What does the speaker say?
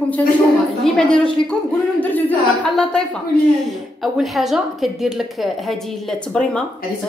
حتى نتوما اللي ما داروش لكم قولوا لهم درتو ديروا بحال لطيفة. أول حاجة كدير لك هذه التبريمه. هذه.